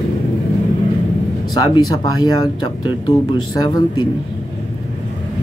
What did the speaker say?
Sabi sa Pahayag chapter 2 verse 17,